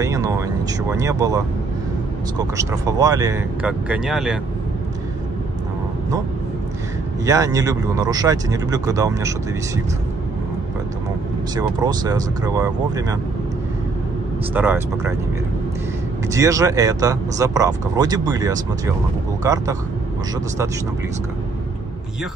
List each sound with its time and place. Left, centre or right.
0.0 s speech: centre
7.2 s speech: centre
11.5 s speech: centre
14.5 s speech: centre
16.3 s speech: centre